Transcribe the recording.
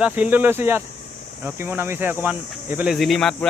ফিল্ডটো লৈছোঁ ইয়াত, ৰক্তিমো নামিছে অকণমান, এইফালে জিলি মাত পূৰা।